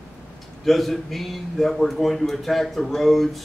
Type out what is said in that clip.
Does it mean that we're going to attack the roads?